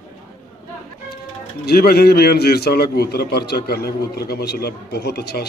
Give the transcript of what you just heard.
जी भाई, ये मियाँ नज़ीर साहब वाला कबूतर है, पर चेक कर लें कबूतर का, माशाल्लाह बहुत अच्छा।